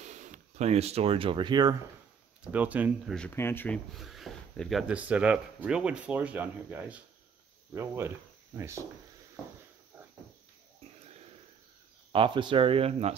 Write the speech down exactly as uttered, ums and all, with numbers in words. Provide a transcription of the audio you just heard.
Plenty of storage over here. It's built in. Here's your pantry. They've got this set up. Real wood floors down here, guys. Real wood. Nice. Office area, not